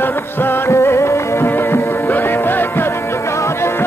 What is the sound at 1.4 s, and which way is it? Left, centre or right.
Music, left.